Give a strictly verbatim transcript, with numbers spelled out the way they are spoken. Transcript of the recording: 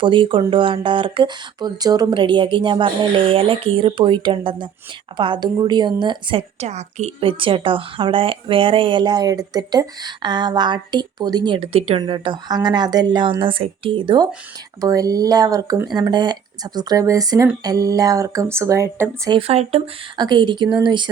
പൊതി കൊണ്ടുപോകേണ്ടവർക്ക് പൊതിച്ചോറും റെഡിയാക്കി. ഞാൻ പറഞ്ഞില്ലേ ഇല കീറിപ്പോയിട്ടുണ്ടെന്ന്, അപ്പോൾ അതും കൂടി ഒന്ന് സെറ്റാക്കി വെച്ച് കേട്ടോ. അവിടെ വേറെ ഇല എടുത്തിട്ട് വാട്ടി പൊതിഞ്ഞെടുത്തിട്ടുണ്ട് കേട്ടോ. അങ്ങനെ അതെല്ലാം ഒന്ന് സെറ്റ് ചെയ്തു. അപ്പോൾ എല്ലാവർക്കും, നമ്മുടെ സബ്സ്ക്രൈബേഴ്സിനും എല്ലാവർക്കും സുഖമായിട്ടും സേഫായിട്ടും ഒക്കെ ഇരിക്കുന്നു എന്ന് വിശ്വസിക്കുന്നു.